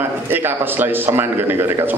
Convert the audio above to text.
एक आपसलाई सम्मान गर्ने गरेका छौँ।